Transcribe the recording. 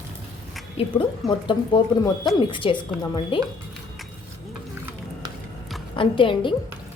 ఇప్పుడు మొత్తం పోపును మొత్తం మిక్స్ చేసుకుందామండి. అంతే అండి.